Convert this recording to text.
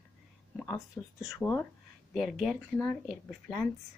مقص واستشوار. Der Gärtner er pflanzt.